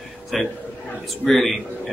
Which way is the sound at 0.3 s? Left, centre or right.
Centre.